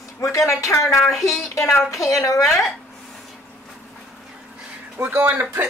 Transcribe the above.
We're going to turn our heat in our canner up. We're going to put